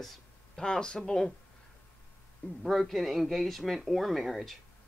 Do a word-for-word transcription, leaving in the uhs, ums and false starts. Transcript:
Possible broken engagement or marriage.